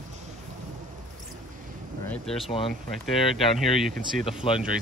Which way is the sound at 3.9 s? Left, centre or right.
Right.